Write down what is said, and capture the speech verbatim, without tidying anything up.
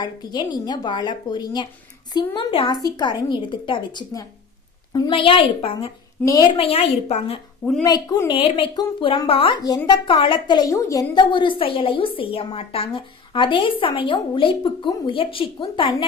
வாழ்க்கையை நீங்க வாழ போறீங்க. சிம்மம் ராசிக்காரன் எடுத்துக்கிட்டா வச்சுக்கங்க, உண்மையா இருப்பாங்க, நேர்மையா இருப்பாங்க. உண்மைக்கும் நேர்மைக்கும் புறம்பா எந்த காலத்திலையும் எந்த ஒரு செயலையும் செய்ய மாட்டாங்க. அதே சமயம் உழைப்புக்கும் முயற்சிக்கும் தன்னை